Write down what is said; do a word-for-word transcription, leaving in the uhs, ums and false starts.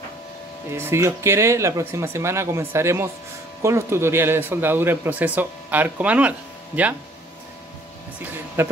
Eh, Si Dios quiere, la próxima semana comenzaremos con los tutoriales de soldadura en proceso arco manual, ¿ya? Así que la